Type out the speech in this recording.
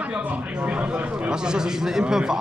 Was ist das? Das ist eine Imperm.